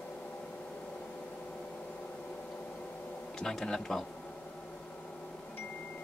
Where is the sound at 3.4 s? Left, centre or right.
Centre.